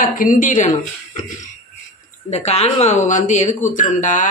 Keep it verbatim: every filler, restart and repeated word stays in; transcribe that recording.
கிண்டிரணும். இந்த கான் மாவு வந்து எதுக்கு ஊற்றுறோம்டா?